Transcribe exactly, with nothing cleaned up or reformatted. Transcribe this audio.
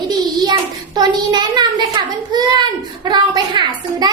ดีเยี่ยม ตัวนี้แนะนำเลยค่ะเพื่อนๆ ลองไปหาซื้อได้